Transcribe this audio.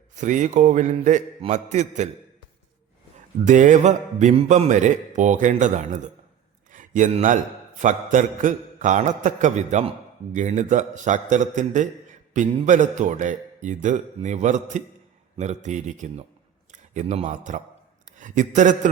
ശ്രീകോവിലിന്റെ മധ്യത്തിൽ ദേവബിംബം വരെ പോകേണ്ടതാണിത്. എന്നാൽ ഭക്തർക്ക് കാണത്തക്ക വിധം ഗണിത ശാസ്ത്രത്തിന്റെ പിൻബലത്തോടെ ഇത് നിവർത്തി നിർത്തിയിരിക്കുന്നു എന്ന് മാത്രം. ഇത്തരത്തിൽ.